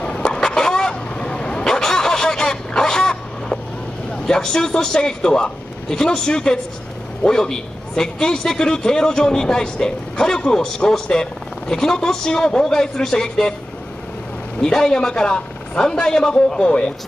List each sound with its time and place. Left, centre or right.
0.0 s fowl: left
4.3 s a man's voice: centre
14.6 s a man's voice: centre